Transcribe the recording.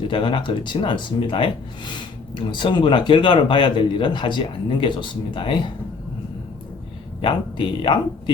되거나 그렇지는 않습니다. 승부나 결과를 봐야 될 일은 하지 않는 게 좋습니다. 양띠.